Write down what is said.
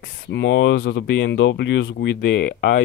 Most of the BMWs with the